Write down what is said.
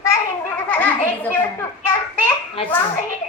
हिंदीचं झालं, एक दिवस सुट्टी असते. मग.